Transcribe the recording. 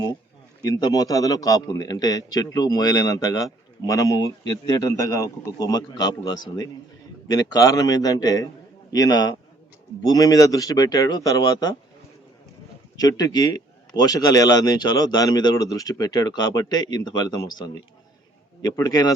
ఇంత మోతాదులో కాపు ఉంది. అంటే చెట్లు మోయలేనంతగా, మనము ఎత్తేటంతగా ఒక్కొక్క కొమ్మకి కాపు కాస్తుంది. దీనికి కారణం ఏంటంటే ఈయన భూమి మీద దృష్టి పెట్టాడు, తర్వాత చెట్టుకి పోషకాలు ఎలా అందించాలో దాని మీద కూడా దృష్టి పెట్టాడు. కాబట్టే ఇంత ఫలితం వస్తుంది. ఎప్పటికైనా.